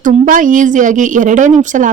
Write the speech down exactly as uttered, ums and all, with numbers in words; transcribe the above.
ತುಂಬಾ ಈಸಿಯಾಗಿ ಎರಡೇ ನಿಮಿಷ.